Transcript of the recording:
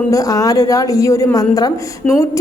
ആരൊരാൾ ഈ ഒരു മന്ത്രം.